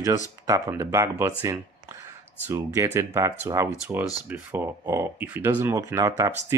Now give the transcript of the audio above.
Just tap on the back button to get it back to how it was before. Or if it doesn't work, you now tap still.